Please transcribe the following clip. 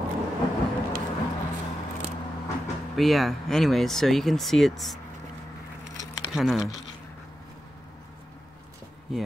But yeah, anyways, so you can see it's kind of, yeah.